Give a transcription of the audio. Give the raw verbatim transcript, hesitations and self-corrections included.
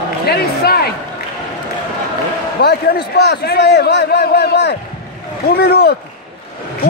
Get inside. Vai criando espaço, isso aí, vai, vai, vai, vai. Um minuto.